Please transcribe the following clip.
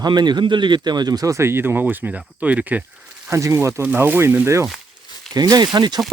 화면이 흔들리기 때문에 좀 서서히 이동하고 있습니다. 또 이렇게 한 친구가 또 나오고 있는데요. 굉장히 산이.